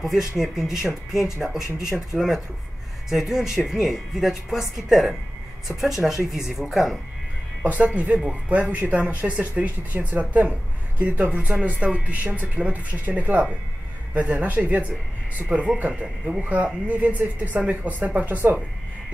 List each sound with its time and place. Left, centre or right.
0.0 s speech: centre
7.6 s speech: right